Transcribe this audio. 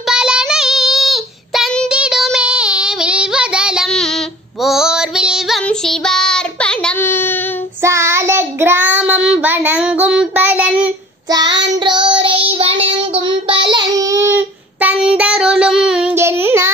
பலனை தந்திடுமே வில்வதலம் ஓர் வில்வம் சிவார்ப்பணம். சால கிராமம் வணங்கும் பலன் சான்றோரை வணங்கும் பலன் தந்தருளும் என்ன.